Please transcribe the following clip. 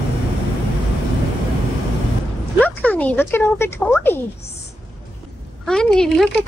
Look, honey, look at all the toys. Honey, look at